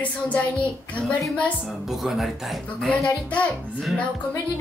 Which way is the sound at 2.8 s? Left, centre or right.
Centre.